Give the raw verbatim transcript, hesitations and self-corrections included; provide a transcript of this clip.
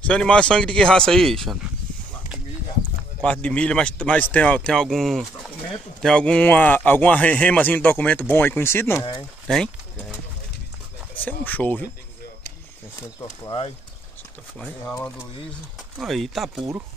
Seu animal é sangue de que raça aí, Xandro? Quarto de milha. Quarto de milha, mas, mas tem, tem algum... Documento? Tem alguma, alguma remazinha de documento bom aí conhecido, não? Tem. Tem? Tem. Isso é um show, viu? Tem Centofly. Centofly. Tem Ralan Luiz. Aí, tá puro.